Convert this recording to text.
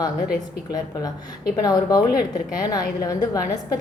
வாங்க ரெசிபிக்குள்ளார போகலாம். இப்போ நான் ஒரு பவுல் எடுத்திருக்கேன். நான் இதில் வந்து வனஸ்பதி